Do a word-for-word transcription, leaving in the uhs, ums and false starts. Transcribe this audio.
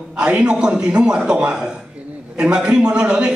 Ahí no continúa tomada. El macrismo no lo deja.